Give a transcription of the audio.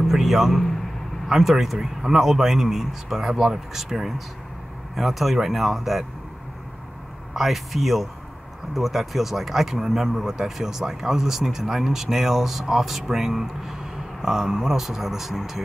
Pretty young. I'm 33. I'm not old by any means, but I have a lot of experience. And I'll tell you right now that I feel what that feels like. I can remember what that feels like. I was listening to Nine Inch Nails, Offspring. What else was I listening to?